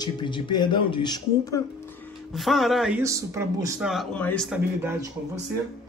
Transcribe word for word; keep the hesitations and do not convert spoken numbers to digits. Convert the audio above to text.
Te pedir perdão, desculpa. Fará isso para buscar uma estabilidade com você.